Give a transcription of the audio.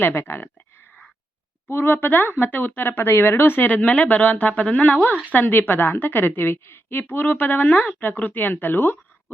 ಬೇಕಾಗುತ್ತೆ. ಪೂರ್ವ ಪದ ಮತ್ತು ಉತ್ತರ ಪದ ಇವೆರಡೂ ಸೇರಿದ ಮೇಲೆ ಬರುವಂತಹ ಪದನ ನಾವು ಸಂಧಿ ಪದ ಅಂತ ಕರಿತೀವಿ. ಈ ಪೂರ್ವ ಪದವನ್ನು ಪ್ರಕೃತಿ ಅಂತಲೂ,